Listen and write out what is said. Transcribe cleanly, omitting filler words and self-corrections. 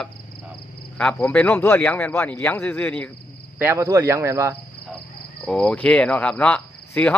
ครับ ครับผมเป็นนมถั่วเหลืองแม่นบ่นี่เหลืองซื่อๆนี่แปลว่าถั่วเหลืองแม่นบ่ ครับ โอเคเนาะครับเนาะซื้อ